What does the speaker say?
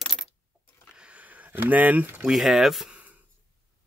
And then we have